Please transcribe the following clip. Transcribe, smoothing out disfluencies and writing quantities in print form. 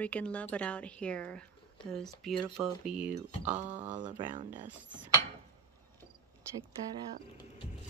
Freaking love it out here. Those beautiful view all around us. Check that out.